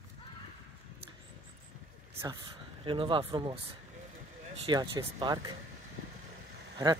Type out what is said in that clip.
S-a renovat frumos și acest parc. Arată.